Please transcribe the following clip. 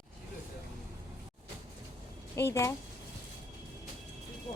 এই দেখ।